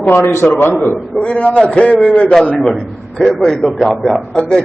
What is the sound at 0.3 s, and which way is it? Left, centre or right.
Speech, left.